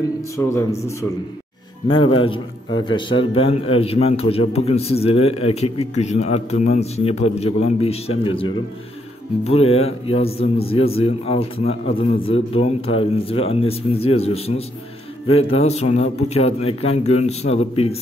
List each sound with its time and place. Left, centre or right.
0.5 s speech: centre
1.9 s a man's voice: left